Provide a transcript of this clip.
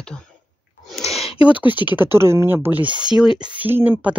И вот кустики, которые у меня были сильным.